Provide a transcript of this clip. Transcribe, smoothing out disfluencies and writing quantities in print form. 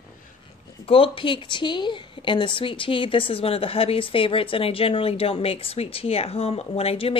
Gold Peak tea and the sweet tea. This is one of the hubby's favorites, and I generally don't make sweet tea at home. When I do make